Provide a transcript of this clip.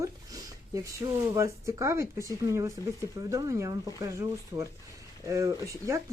Якщо вас цікавить, пишіть мені в особисті повідомлення, я вам покажу сорт. Як